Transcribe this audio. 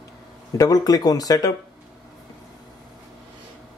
Double click on setup.